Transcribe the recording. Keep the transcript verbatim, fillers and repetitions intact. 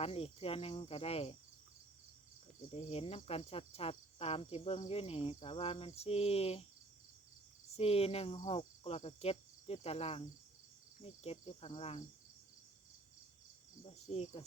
นอีกเทื่อหนึงก็ได้ ก็จะได้เห็นนำกันชัดๆ ตามที่เบิ่งอยู่นี่ก็ว่ามันสี่ สี่หนึ่งหกแล้วก็เก็ดอยู่ตาราง มีเก็ดอยู่ข้างล่าง บ่สี่ก็